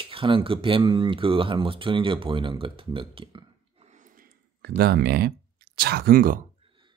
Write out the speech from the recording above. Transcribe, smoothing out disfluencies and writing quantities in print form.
하는 그 뱀 그 하는 모습 전형적으로 보이는 것 같은 느낌. 그 다음에 작은 거.